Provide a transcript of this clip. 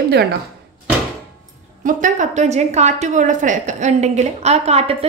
ഇത് കണ്ടോ, മൊത്തം കത്തുകയും ചെയ്യും. കാറ്റ് പോലുള്ള ഉണ്ടെങ്കിൽ ആ കാറ്റത്ത്.